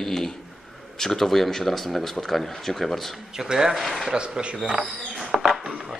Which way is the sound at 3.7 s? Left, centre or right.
Centre.